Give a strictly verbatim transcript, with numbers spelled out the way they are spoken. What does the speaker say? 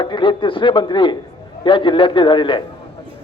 पाटील हे तिसरे मंत्री या जिल्ह्यातले झालेले आहेत.